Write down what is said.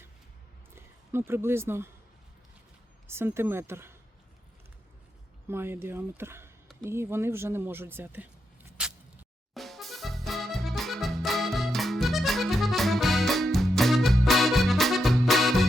Ну, приблизно сантиметр має діаметр. І вони вже не можуть взяти.